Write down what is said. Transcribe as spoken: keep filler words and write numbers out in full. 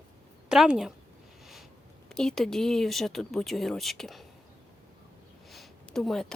травня. І тоді вже тут будуть огірочки. Думаю, так.